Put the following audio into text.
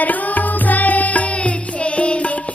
મારું ઘર છે ને.